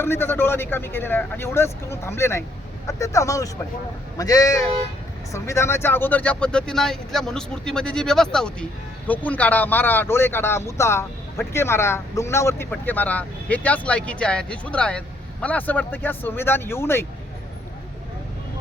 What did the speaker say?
त्याचा डोळा निकामी केलेला आहे आणि एवढंच करून थांबले नाही, अत्यंत अमानुषपणे. म्हणजे संविधानाच्या अगोदर ज्या पद्धतीनं इथल्या मनुस्मृतीमध्ये जी व्यवस्था होती, ठोकून काढा, मारा, डोळे काढा, मुता, फटके मारा, डुंगणावरती फटके मारा, हे त्याच लायकीचे आहेत, हे शूद्र आहेत. मला असं वाटतं की हा संविधान येऊ नये.